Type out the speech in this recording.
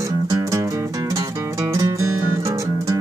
(no speech)